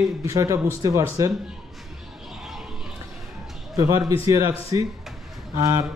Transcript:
বিষয়টা বুঝতে পারছেন। পেপার বিছিয়ে রাখছি আর।